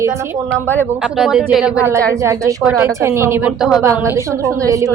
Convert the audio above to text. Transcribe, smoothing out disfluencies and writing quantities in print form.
Phone number এবং আপনাদের যেটা ভালো লাগে, যার যে কয়টা ইচ্ছা নিয়ে নেবেন। হবে বাংলাদেশে হোম ডেলিভারি।